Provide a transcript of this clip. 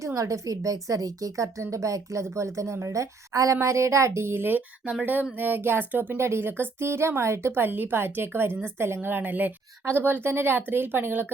നിങ്ങളുടെ ഫീഡ്ബാക്ക്സ് അറിയിക്കുക. ഈ കർട്ടന്റെ ബാക്കിൽ, അതുപോലെ തന്നെ നമ്മളുടെ അലമാരയുടെ അടിയിൽ, നമ്മുടെ ഗ്യാസ് സ്റ്റോപ്പിന്റെ അടിയിലൊക്കെ സ്ഥിരമായിട്ട് പല്ലി പാറ്റയൊക്കെ വരുന്ന സ്ഥലങ്ങളാണല്ലേ. അതുപോലെ തന്നെ രാത്രിയിൽ പണികളൊക്കെ.